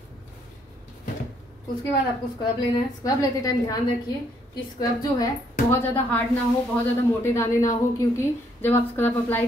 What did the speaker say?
उसके बाद आपको स्क्रब लेना है। स्क्रब लेते टाइम ध्यान रखिए कि स्क्रब जो है बहुत ज़्यादा हार्ड ना हो, बहुत ज़्यादा मोटे दाने ना हो, क्योंकि जब आप स्क्रब अप्लाई